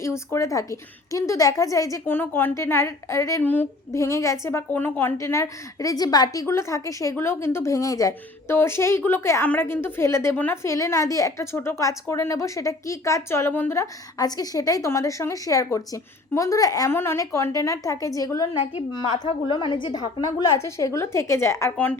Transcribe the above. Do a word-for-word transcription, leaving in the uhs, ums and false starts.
Use করে থাকি। কিন্তু দেখা যায় যে কোনো কন্টেনারের মুখ ভেঙে গেছে বা কোনো কন্টেনারের যে বাটিগুলো থাকে সেগুলোও কিন্তু ভেঙে যায়। তো সেইগুলোকে আমরা কিন্তু ফেলে দেবো না, ফেলে না দিয়ে একটা ছোট কাজ করে নেব। সেটা কি কাজ চলো বন্ধুরা আজকে সেটাই তোমাদের সঙ্গে শেয়ার করছি। বন্ধুরা, এমন অনেক কন্টেনার থাকে যেগুলোর নাকি মাথাগুলো মানে যে ঢাকনাগুলো আছে সেগুলো থেকে যায়, আর।